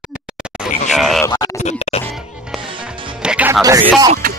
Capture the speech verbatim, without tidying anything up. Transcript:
Oh, there he is.